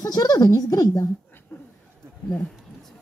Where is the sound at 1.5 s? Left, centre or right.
Left.